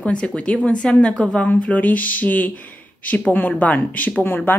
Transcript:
Consecutiv înseamnă că va înflori și pomul ban. Și pomul ban.